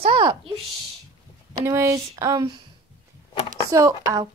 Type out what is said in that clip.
Stop. You shh. Anyways, so, ow.